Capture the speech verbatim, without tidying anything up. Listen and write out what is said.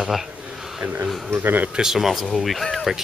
And, and we're gonna piss them off the whole week by.